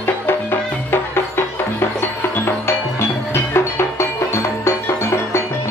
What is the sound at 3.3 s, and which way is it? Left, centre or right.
Music, left.